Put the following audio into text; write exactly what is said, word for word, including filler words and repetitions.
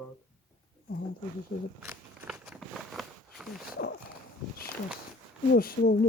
Ага, так, так, так. Щас. Щас. Ну, що, ну,